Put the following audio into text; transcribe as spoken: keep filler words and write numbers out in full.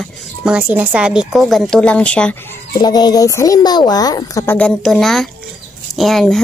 mga sinasabi ko. Ganito lang siya ilagay guys. Halimbawa, kapag ganito na, ayan.